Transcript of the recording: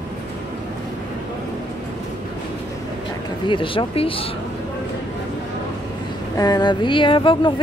Kijk, ik heb hier de zappies. En hier hebben we ook nog